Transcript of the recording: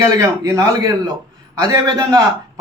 ఈ 4 ఏళ్ళలో. అదేవిధంగా.